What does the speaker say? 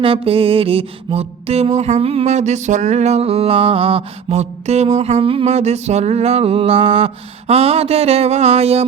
പേര് മുത്ത് മുഹമ്മദ് സ്വല്ലല്ലാ, മുത്ത് മുഹമ്മദ് സ്വല്ലല്ലാ. ആദരവായ.